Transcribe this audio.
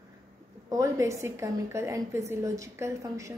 All basic chemical and physiological functions.